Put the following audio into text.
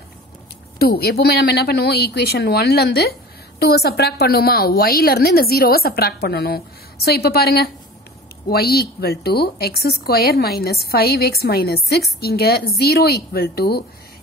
2. எப்பவுமே நம்ம என்ன பண்ணுவோம்? ஈக்குவேஷன் 1ல இருந்து 2 சப்ராக்ட் பண்ணுவோமா? ஒய்ல இருந்து இந்த 0வை சப்ராக்ட் பண்ணணும். ஸோ இப்போ பாருங்க, y equal to x square minus 5x minus 6. இங்க 0 equal to